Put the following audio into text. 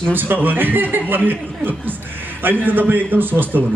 छ भने भनिहाल्नुहोस्। अहिले त तपाईँ एकदम स्वस्थ हुनुहुन्छ।